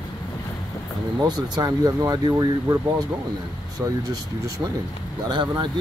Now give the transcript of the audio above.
I mean, most of the time you have no idea where the ball's going then. So you're just swinging. You gotta have an idea.